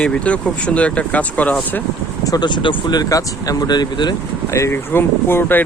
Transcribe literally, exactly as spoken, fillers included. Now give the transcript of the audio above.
এর ভিতরে খুব সুন্দর একটা কাজ করা আছে, ছোট ছোট ফুলের কাজ এমব্রয়ডারির ভিতরে। আর এরকম পুরোটাই।